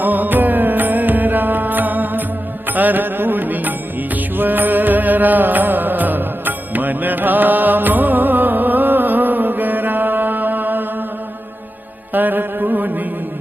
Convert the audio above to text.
मोगरा अर्पुनी ईश्वरा, मन हा मोगरा अर्पुनी.